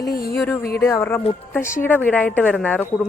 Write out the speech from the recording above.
ഈ ഒരു വീട് അവരുടെ മുത്തശ്ശിയുടെ വീടായിട്ട് വരുന്ന, അവരുടെ